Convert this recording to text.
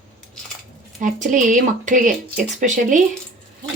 Actually ಮಕ್ಕಳಿಗೆ especially.